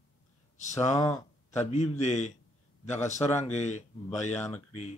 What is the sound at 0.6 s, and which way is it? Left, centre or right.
Speech, left.